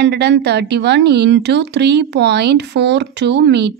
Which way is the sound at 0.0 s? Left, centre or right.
Right.